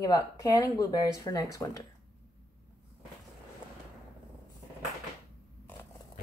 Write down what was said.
About canning blueberries for next winter.